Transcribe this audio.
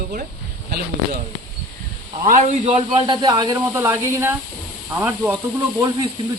করে তাহলে বুঝতে পারবো। আর ওই জল পাল্টাতে আগের মতো লাগেই না। আমার অতগুলো গোল্ডফিশ কিন্তু।